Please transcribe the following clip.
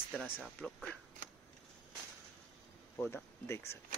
इस तरह से आप लोग पौधा देख सकते हैं।